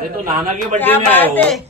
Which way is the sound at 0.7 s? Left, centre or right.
Centre.